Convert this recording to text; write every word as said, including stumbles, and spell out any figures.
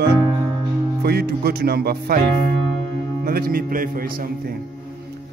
One for you to go to number five. Now let me play for you something.